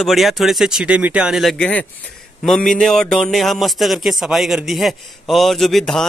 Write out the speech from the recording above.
बढ़िया थोड़े से छींटे मीठे आने लग गए हैं। मम्मी ने और डॉन ने यहाँ मस्त करके सफाई कर दी है और जो भी धान।